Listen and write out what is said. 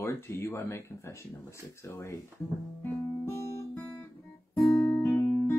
Lord, to you I make confession, number 608.